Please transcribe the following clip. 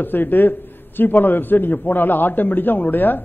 Website, சீப்பான website நீங்கள் போனாலும் ஆட்டோமேட்டிக்காக உங்களுடைய.